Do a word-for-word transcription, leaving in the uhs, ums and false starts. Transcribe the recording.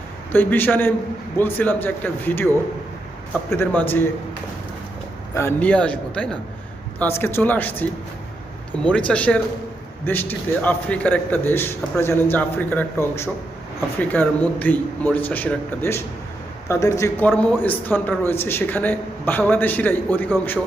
তো এই বিষয় নিয়ে বলছিলাম যে একটা ভিডিও আপনাদের মাঝে নিয়ে আসবো, তাই না? তো আজকে চলে আসছি। তো মরিশাসের দেশটিতে, আফ্রিকার একটা দেশ, আপনারা জানেন যে আফ্রিকার একটা অংশ, আফ্রিকার মধ্যেই মরিশাসের একটা দেশ। তাদের যে কর্মস্থানটা রয়েছে সেখানে বাংলাদেশিরাই অধিকাংশ।